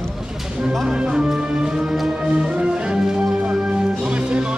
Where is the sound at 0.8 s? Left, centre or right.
Right.